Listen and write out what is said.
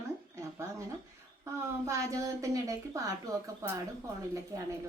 അപ്പം അങ്ങനെ പാചകത്തിനിടയ്ക്ക് പാട്ടുമൊക്കെ പാടും, ഫോണിലൊക്കെ ആണെങ്കിലും.